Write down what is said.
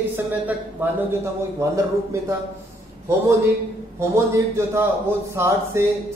समय तक मानव जो था वो एक वानर रूप में था। होमोनिड जो था वो 60 से